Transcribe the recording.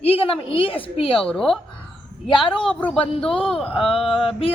ಈಗ ನಮ್ಮ ESP ಅವರು ಯಾರೋ ಒಬ್ಬರು ಬಂದು ಬಿ.